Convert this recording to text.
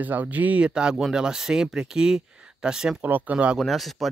Ao dia, tá aguando ela sempre aqui, tá sempre colocando água nela. Vocês podem